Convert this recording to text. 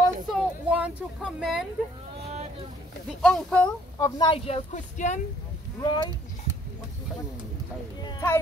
Also want to commend the uncle of Nigel Christian, Roy.